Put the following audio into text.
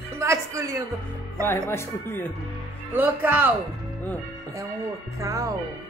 Masculino. Vai, masculino. Local. É um local.